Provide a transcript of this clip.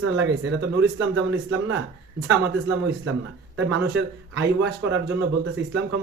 লাগাইছে। এটা তো নুর ইসলাম যেমন ইসলাম না, জামাত ইসলামও ইসলাম না। তাই মানুষের আইওয়াশ করার জন্য বলতেছে ইসলাম।